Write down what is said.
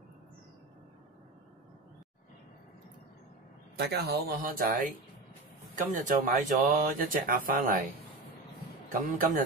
大家好，我係康仔，今日就買咗一隻鴨返嚟，咁今日。